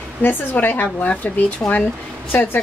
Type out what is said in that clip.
And this is what I have left of each one. So it's a